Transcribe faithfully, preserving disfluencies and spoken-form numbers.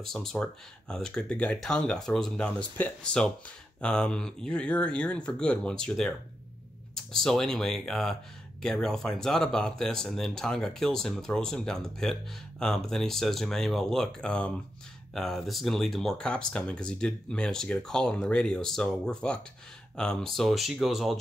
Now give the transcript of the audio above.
Of some sort. Uh, this great big guy Tonga throws him down this pit. So um, you're, you're, you're in for good once you're there. So anyway, uh, Gabrielle finds out about this, and then Tonga kills him and throws him down the pit. Um, but then he says to Emmanuel, look, um, uh, this is gonna lead to more cops coming, 'cause he did manage to get a call on the radio, so we're fucked. Um, so she goes all